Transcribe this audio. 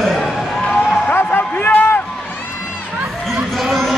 Kom så, piger! You've got to.